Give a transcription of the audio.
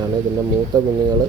ഇതിന്റെ മൂത്ത കുഞ്ഞുങ്ങൾ.